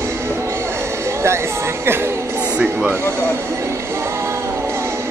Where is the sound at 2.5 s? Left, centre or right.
Centre.